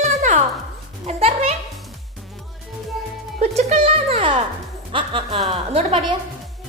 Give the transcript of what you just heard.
എന്താ പറഞ്ഞേ? കൊച്ചുക്കള്ളാന്നാ? ആ ആ ആ, ഒന്നോട് പാടിയാ.